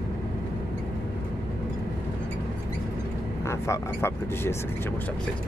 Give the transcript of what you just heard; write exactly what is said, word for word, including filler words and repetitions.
A, a fábrica de gesso aqui, deixa eu mostrar pra vocês.